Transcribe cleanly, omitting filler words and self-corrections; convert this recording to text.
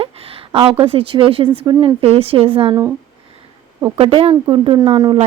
ఆ ఒక సిచ్యువేషన్స్ కూడా నేను ఫేస్ చేశాను. ఒకటే అనుకుంటున్నాను.